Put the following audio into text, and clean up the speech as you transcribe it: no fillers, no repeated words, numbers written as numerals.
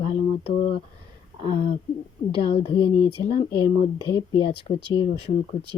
ভালো মতো ডাল ধুয়ে নিয়েছিলাম। এর মধ্যে পেঁয়াজ কুচি, রসুন কুচি।